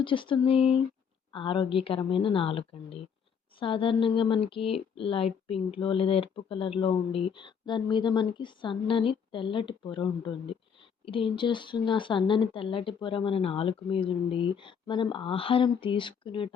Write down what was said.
సూచిస్తుంది? ఆరోగ్యకరమైన నాలుకండి. సాధారణంగా మనకి లైట్ పింక్లో లేదా ఎరుపు కలర్లో ఉండి దాని మీద మనకి సన్నని తెల్లటి పొర ఉంటుంది. ఇది ఏం చేస్తుంది? ఆ సన్నని తెల్లటి పొర మన నాలుక మీద ఉండి మనం ఆహారం తీసుకునే.